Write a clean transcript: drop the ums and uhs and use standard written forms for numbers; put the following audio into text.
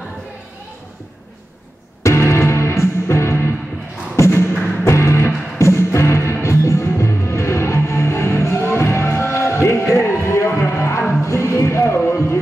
He is the owner and CEO of